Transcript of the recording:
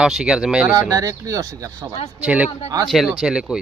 অস্বীকার যে মাইয়া তারা নিছে না। ডাইরেক্টলি অস্বীকার সবাই। ছেলে কই?